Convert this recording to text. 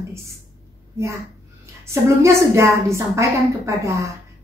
Ya, sebelumnya sudah disampaikan kepada